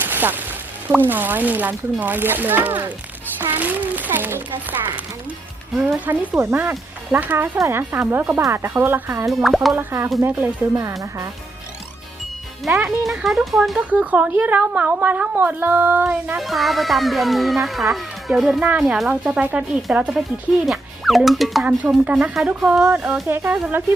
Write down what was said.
จากพึ่งน้อยนี่ร้านพึ่งน้อยเยอะเลย ชั้นใส่เอกสาร เออชั้นนี้สวยมาก ราคาเท่าไหร่นะ300กว่าบาท แต่เขาลดราคานะลูกน้องเขาลดราคาคุณแม่ก็เลยซื้อมานะคะ และนี่นะคะทุกคนก็คือของที่เราเหมามาทั้งหมดเลยนะคะ ประจำเดือนนี้นะคะ เดี๋ยวเดือนหน้าเนี่ยเราจะไปกันอีกแต่เราจะไปกี่ที่เนี่ยอย่าลืมติดตามชมกันนะคะ ทุกคนโอเคค่ะสำหรับคลิป